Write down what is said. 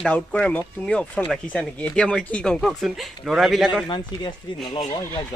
Doubt কৰে মোক, তুমিও অপশ্যন ৰাখিছা নেকি? এতিয়া মই কি ক'ম কওকচোন ল'ৰাবিলাকৰ। ইমান চিৰিয়াছলি নল'ব এইবিলাক।